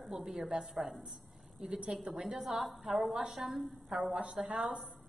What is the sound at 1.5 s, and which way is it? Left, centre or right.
Speech, right.